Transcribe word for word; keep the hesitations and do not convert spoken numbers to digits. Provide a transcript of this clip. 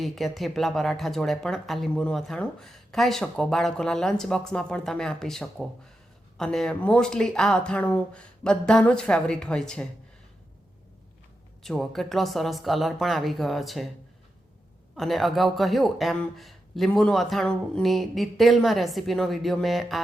કે થેપલા પરાઠા જોડે પણ આ લીંબુનું અથાણું ખાઈ શકો. બાળકોના લંચ બોક્સમાં પણ તમે આપી શકો અને મોસ્ટલી આ અથાણું બધાનું જ ફેવરિટ હોય છે. જુઓ, કેટલો સરસ કલર પણ આવી ગયો છે. અને અગાઉ કહ્યું એમ, લીંબુનું અથાણુંની ડિટેલમાં રેસીપીનો વિડીયો મેં આ.